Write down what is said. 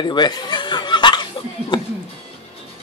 Anyway.